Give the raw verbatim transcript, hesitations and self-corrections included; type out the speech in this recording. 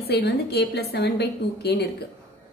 Side வந்து k plus seven by two கேன்னு இருக்கு.